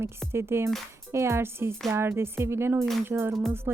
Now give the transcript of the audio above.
İstedim. Eğer sizler de sevilen oyuncularımızla